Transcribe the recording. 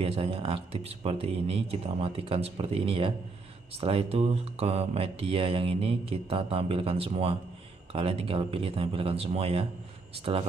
Biasanya aktif seperti ini, kita matikan seperti ini ya. Setelah itu ke media yang ini kita tampilkan semua. Kalian tinggal pilih tampilkan semua ya. Setelah